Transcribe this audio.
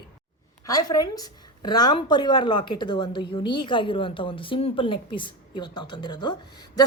Hi friends, Ram Parivar ಲಾಕೆಟ್ದು ಒಂದು unique ಆಗಿರುವಂಥ ಒಂದು simple neck piece ಇವತ್ತು ನಾವು ತಂದಿರೋದು. ಜಸ್ಟ್.